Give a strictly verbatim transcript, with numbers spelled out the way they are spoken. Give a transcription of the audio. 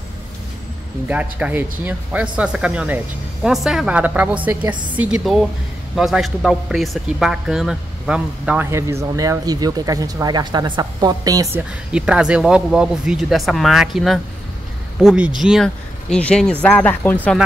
Engate carretinha. Olha só essa caminhonete conservada. Para você que é seguidor, nós vai estudar o preço aqui bacana. Vamos dar uma revisão nela e ver o que é que a gente vai gastar nessa potência e trazer logo logo o vídeo dessa máquina polidinha, higienizada, ar-condicionado.